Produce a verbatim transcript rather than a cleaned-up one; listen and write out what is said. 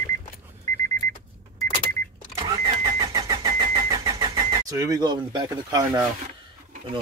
So here we go in the back of the car now. You know,